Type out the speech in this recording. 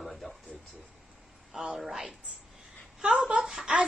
A doctor too. All right. How about